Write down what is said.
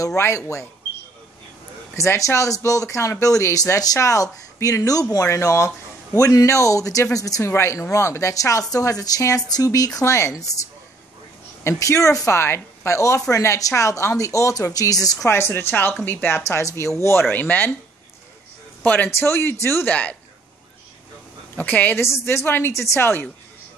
The right way. Because that child is below the accountability age. So that child, being a newborn and all, wouldn't know the difference between right and wrong. But that child still has a chance to be cleansed and purified by offering that child on the altar of Jesus Christ so the child can be baptized via water. Amen? But until you do that, okay, this is what I need to tell you.